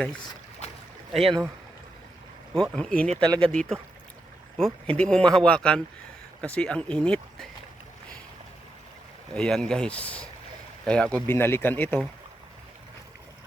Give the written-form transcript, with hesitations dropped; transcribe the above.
Guys. Ayan oh. Oh, ang init talaga dito. Oh, hindi mo mahawakan kasi ang init. Ayan guys. Kaya ako binalikan ito.